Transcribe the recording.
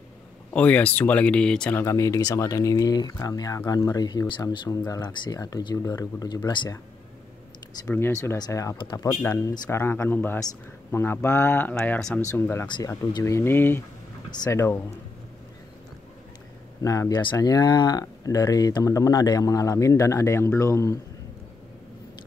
Oh ya, jumpa lagi di channel kami. Di kesempatan ini kami akan mereview Samsung Galaxy A7 2017 ya. Sebelumnya sudah saya upload-upload dan sekarang akan membahas mengapa layar Samsung Galaxy A7 ini shadow. Nah, biasanya dari teman-teman ada yang mengalami dan ada yang belum.